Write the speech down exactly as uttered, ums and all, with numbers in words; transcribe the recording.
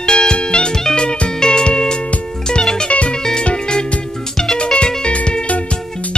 (no speech)